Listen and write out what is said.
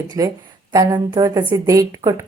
घेतले. त्यानंतर त्याचे देठ कट.